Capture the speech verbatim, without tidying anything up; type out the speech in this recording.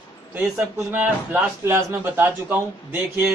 तो ये सब कुछ मैं लास्ट क्लास में बता चुका हूँ। देखिए।